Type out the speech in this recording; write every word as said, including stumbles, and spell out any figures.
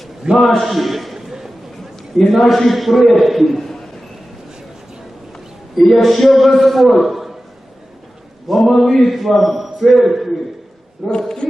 Наші і наших предків. І якщо Господь по молитвам церкви простить,